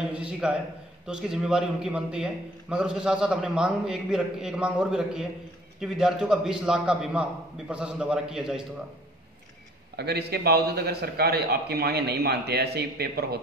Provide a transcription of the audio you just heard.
UGC का है, तो उसकी जिम्मेवारी उनकी बनती है। मगर उसके साथ साथ हमने एक मांग और भी रखी है कि विद्यार्थियों का 20 लाख का बीमा भी प्रशासन द्वारा किया जाए इस दौरान। अगर इसके बावजूद अगर सरकार आपकी मांगे नहीं मानती है, ऐसे ही पेपर होता।